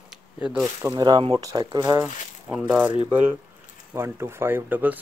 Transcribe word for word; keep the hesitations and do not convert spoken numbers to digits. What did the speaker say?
ये दोस्तों मेरा मोटरसाइकिल है, Honda Rebel one two five double.